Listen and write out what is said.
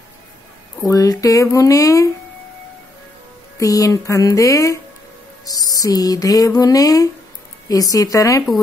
उल्टे बुने, 3 फंदे सीधे बुने। इसी तरह।